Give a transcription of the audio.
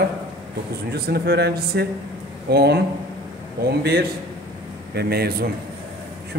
9. sınıf öğrencisi, 10, 11 ve mezun. Şu